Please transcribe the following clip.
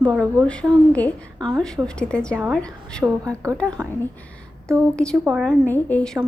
বড় বউর সঙ্গে আমার ষষ্ঠীতে যাওয়ার সৌভাগ্যটা হয়নি, তো কিছু করার নেই। এই সময়।